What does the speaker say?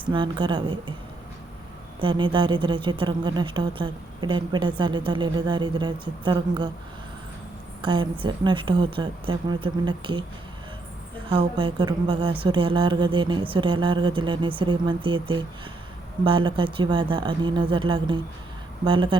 स्नान करावे. त्याने दारिद्र्याचे तरंग नष्ट होतात. पिढ्यानपिढ्या चालत आलेले दारिद्र्याचे तरंग कायमचे नष्ट होतात. त्यामुळे तुम्ही नक्की हा उपाय करून बघा. सूर्याला अर्घ देणे. सूर्याला अर्घ दिल्याने श्रीमंती येते. बालकाची बाधा आणि नजर लागणे. बालकांना.